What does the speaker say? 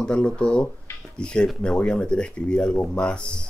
Contarlo todo, dije, me voy a meter a escribir algo más.